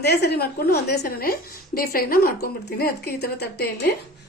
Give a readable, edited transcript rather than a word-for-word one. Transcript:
ಒಂದೇ ಸರಿ ಮಾಡ್ಕೊಂಡು ಒಂದೇ ಸರಿನೇ ಡೀಪ್ ಫ್ರೈನ ಮಾಡ್ಕೊಂಡ್ಬಿಡ್ತೀನಿ. ಅದಕ್ಕೆ ಈ ಥರ ತಟ್ಟೆಯಲ್ಲಿ.